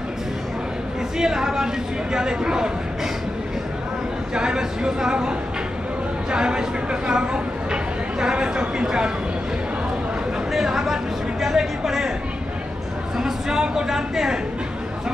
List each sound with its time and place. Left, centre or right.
1.1 s a woman's voice: centre
4.4 s speech: centre
6.3 s speech: right
10.5 s a sound: centre
13.2 s speech: centre